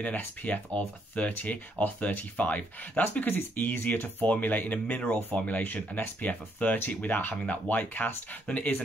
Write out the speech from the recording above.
In an SPF of 30 or 35. That's because it's easier to formulate in a mineral formulation an SPF of 30 without having that white cast than it is an